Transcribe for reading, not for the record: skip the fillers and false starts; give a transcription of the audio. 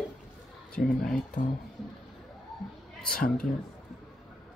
这边来到餐点。